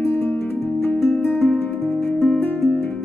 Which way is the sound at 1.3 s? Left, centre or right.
Centre.